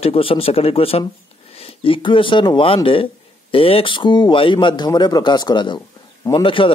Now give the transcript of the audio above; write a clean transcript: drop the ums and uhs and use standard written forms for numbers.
Equation, second equation. Equation 1ରେ X କୁ Y ମାଧ୍ୟମରେ ପ୍ରକାଶ କରାଯାଉ। ମନେ ରଖିବା।